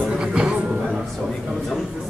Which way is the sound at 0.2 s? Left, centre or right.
Centre.